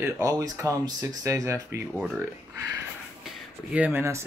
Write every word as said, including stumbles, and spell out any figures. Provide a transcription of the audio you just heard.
It always comes six days after you order it. But yeah, man, that's